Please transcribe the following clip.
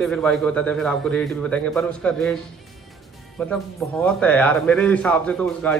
फिर भाई को बताते हैं, फिर आपको रेट भी बताएंगे। पर उसका रेट मतलब बहुत है यार मेरे हिसाब से तो उस गाड़ी।